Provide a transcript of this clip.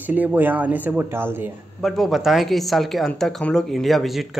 इसलिए वो यहाँ आने से वो टाल दिए। बट वो बताएं कि इस साल के अंत तक हम लोग इंडिया विजिट।